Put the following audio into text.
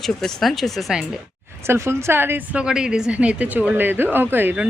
చూపిస్తాను, చూసేసేయండి. అసలు ఫుల్ శారీస్లో కూడా ఈ డిజైన్ అయితే చూడలేదు. ఓకే, రెండు.